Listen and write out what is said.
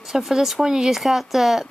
So for this one, you just got the